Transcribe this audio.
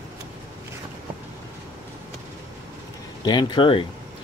Dan Curry.